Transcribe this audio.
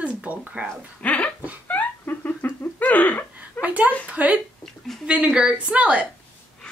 This is bullcrap. My dad put vinegar, smell it.